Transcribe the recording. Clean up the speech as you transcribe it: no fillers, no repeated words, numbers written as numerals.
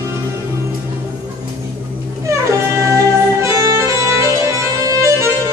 (no speech)